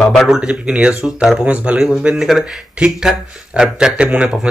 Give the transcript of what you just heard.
বাবার রোলটা যে নীরজ সুদ, তার পারফরমেন্স ভালো লাগে। ভূমি পেডনেকার ঠিকঠাক, আর চারটে মনে পারফরমেন্স।